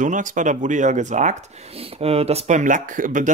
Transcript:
Sonax war, da wurde ja gesagt, dass beim Lack,